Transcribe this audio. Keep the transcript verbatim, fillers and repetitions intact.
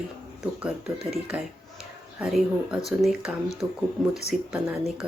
तो करतो तरी काय? अरे हो, अजून एक काम तो खूप मुत्सद्दीपणाने करतो.